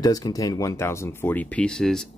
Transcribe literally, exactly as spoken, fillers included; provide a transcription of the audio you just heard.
It does contain one thousand forty pieces.